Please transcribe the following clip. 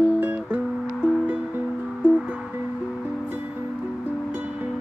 (no speech)